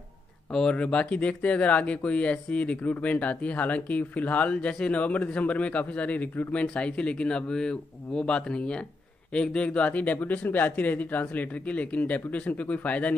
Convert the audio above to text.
और बाकी देखते हैं अगर आगे कोई ऐसी रिक्रूटमेंट आती है। हालांकि फ़िलहाल जैसे नवंबर दिसंबर में काफ़ी सारी रिक्रूटमेंट्स आई थी, लेकिन अब वो बात नहीं है। एक दो आती, डेपुटेशन पे आती रहती ट्रांसलेटर की, लेकिन डेपुटेशन पे कोई फ़ायदा नहीं।